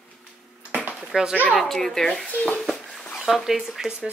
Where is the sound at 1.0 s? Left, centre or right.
Centre.